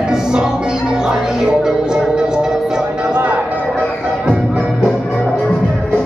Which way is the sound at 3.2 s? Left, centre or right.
Right.